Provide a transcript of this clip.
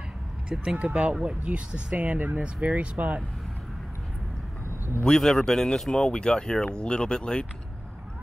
To think about what used to stand in this very spot. We've never been in this mall. We got here a little bit late.